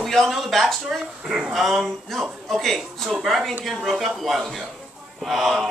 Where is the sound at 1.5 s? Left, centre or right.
Centre.